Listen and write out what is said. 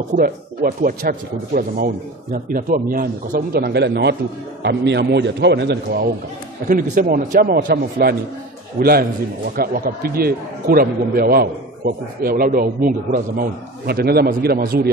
Kura watu wachache kwenye kura za maoni inatoa mianya, kwa sababu mtu anaangalia na watu 100 tu, hawa naweza nikawaonga. Lakini nikisema wanachama wa chama fulani wilaya nzima wakapige kura mgombea wao kwa labda wa ubunge, kura za maoni, unatengeneza mazingira mazuri.